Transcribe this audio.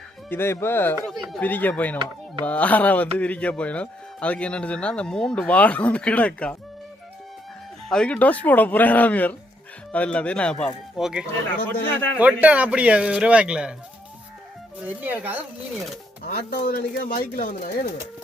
இதை இப்போ பிரிக்க போயினோம். வாரா வந்து பிரிக்க போயினோம். அதுக்கு என்னன்னு சொன்னா அந்த மூன்று வாரம் வந்து கிடக்கா, அதுக்கு டொஸ் போட போறேன் ராமியர். அது இல்லாதே நான் பார்ப்போம். ஓகே, கொட்டன் அப்படியே உருவாக்கல. ஆட்டோவில் நிற்கிற பைக்கில் வந்து ஏனுங்க.